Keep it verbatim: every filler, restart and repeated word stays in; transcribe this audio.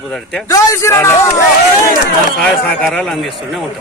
తడితే వాళ్ళకు మా సహాయ సహకారాలు అందిస్తూనే ఉంటాం.